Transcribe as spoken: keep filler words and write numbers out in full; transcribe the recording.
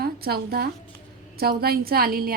चौदा चौदा इंच आलेली.